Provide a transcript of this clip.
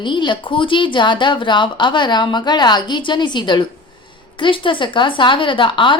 ಲಖೋಜಿ ಜಾಧವ್ ರಾವ್ ಅವರ ಮಗಳಾಗಿ ಜನಿಸಿದಳು. ಕ್ರಿಸ್ತಶಕ 1600.